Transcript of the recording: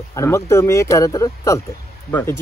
आणि मग तुम्ही करा तर चालतंय. त्याची.